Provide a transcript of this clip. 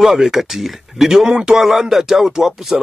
Babekatile. Lilya umuntu alanda ati awe twapusana.